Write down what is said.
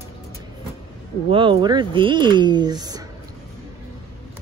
Whoa, what are these?